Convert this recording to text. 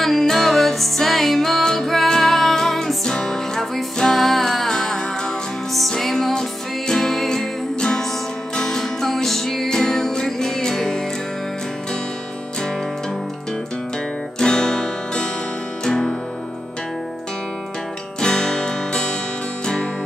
Over the same old grounds. What have we found? The same old fears. I wish you were here.